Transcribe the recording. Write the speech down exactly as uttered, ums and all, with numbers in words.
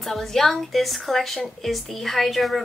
I was young. This collection is the Hydra.